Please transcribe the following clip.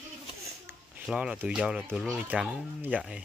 Hlob los tus yau los tus luaj li cas na yom.